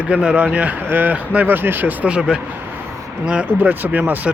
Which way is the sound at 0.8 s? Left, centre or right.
Right.